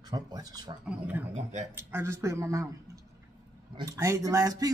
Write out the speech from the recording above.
Shrimp, that's a shrimp. I don't want that. I just put it in my mouth. I ate the last piece.